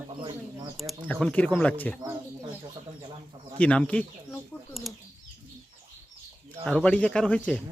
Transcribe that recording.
এখন কিরকম লাগছে? কি নাম কি? নুপুর টুডু। আরও বাড়ি যে কারো হয়েছে?